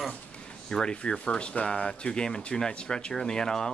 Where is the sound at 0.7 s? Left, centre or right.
Left.